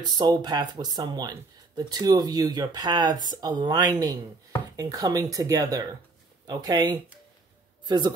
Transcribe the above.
Soul path with someone. The two of you, your paths aligning and coming together. Okay? Physical.